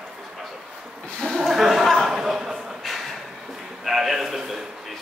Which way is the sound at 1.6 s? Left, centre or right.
Centre.